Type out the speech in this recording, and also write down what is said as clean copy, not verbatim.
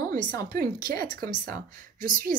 Mais c'est un peu une quête comme ça. Je suis